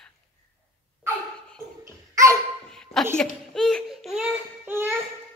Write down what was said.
Oh, yeah.